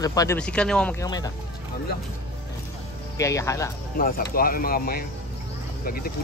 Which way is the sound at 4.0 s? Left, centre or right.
Left.